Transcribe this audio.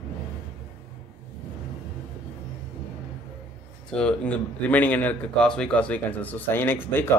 So இங்கே remaining என்ன இருக்குது? Cos y cos y cancel. So sin x by cos.